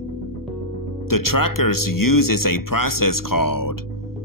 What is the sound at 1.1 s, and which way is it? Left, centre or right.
Speech, left.